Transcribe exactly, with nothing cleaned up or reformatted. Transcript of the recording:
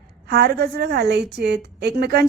हार गजरं घालायचेत, एकमेकांची.